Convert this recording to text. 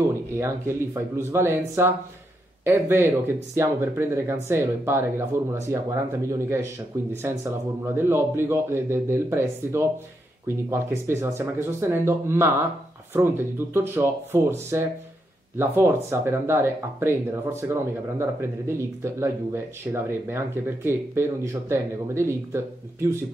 E anche lì fai plusvalenza. È vero che stiamo per prendere Cancelo e pare che la formula sia 40 milioni cash, quindi senza la formula dell'obbligo, del prestito, quindi qualche spesa la stiamo anche sostenendo, ma a fronte di tutto ciò forse la forza per andare a prendere, la forza economica per andare a prendere De Ligt, la Juve ce l'avrebbe, anche perché per un diciottenne come De Ligt più si